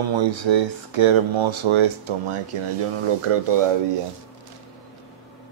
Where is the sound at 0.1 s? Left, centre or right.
Right.